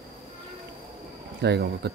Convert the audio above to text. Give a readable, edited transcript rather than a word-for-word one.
Đây còn cái.